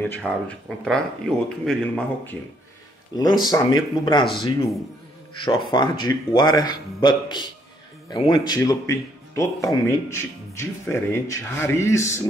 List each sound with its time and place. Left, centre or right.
0.0 s a man's voice: centre
3.1 s speech: centre